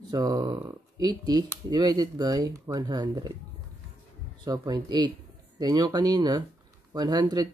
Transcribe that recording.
So, 80 divided by 100. So, 0.8. Then, yung kanina, 100.